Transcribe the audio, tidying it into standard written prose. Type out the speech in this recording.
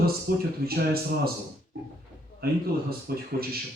Господь відповідає сразу, а інколи Господь хоче, щоб